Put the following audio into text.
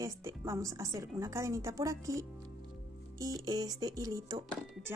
Vamos a hacer una cadenita por aquí y este hilito ya.